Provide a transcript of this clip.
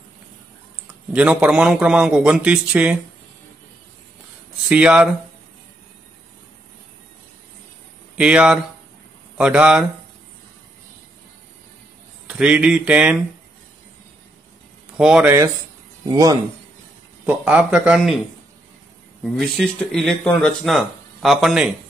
જેનો પરમાણુ ક્રમાંક 29 છે. CR AR 18, 3d10 4s1. તો આ પ્રકારની વિશિષ્ટ ઇલેક્ટ્રોન રચના આપણને.